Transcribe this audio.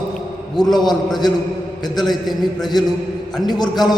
ఊర్లో వాళ్ళు ప్రజలు, పెద్దలైతే మీ ప్రజలు, అన్ని వర్గాల.